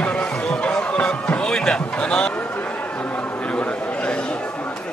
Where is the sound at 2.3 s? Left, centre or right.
Left.